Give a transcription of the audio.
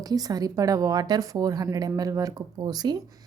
సరిపడా water 400 ml వరకు పోసి.